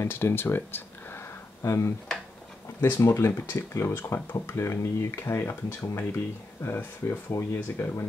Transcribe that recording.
Entered into it. This model in particular was quite popular in the UK up until maybe 3 or 4 years ago when